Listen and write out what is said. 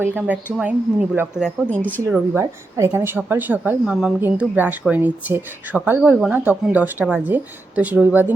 Welcome back to my mini blog. তো দেখো, দিনটি ছিল রবিবার, আর এখানে সকাল সকাল মামাম কিন্তু ব্রাশ করে নিচ্ছে। সকাল বলবো না, তখন 10টা বাজে। তো রবিবার দিন।